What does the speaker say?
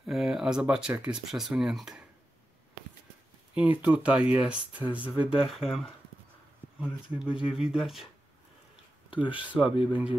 A zobaczcie, jak jest przesunięty. I tutaj jest z wydechem. Może coś będzie widać. Tu już słabiej będzie.